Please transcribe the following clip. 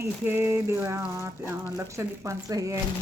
इथे लक्षदीपांचं हे आहे.